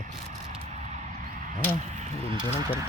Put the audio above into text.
ลุ้นไปนำกัน